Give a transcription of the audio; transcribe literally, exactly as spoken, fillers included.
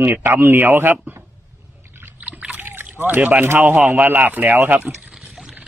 นี่ตำเหนียวครับ เรือบันเฮาห้องว่าลาบแล้วครับ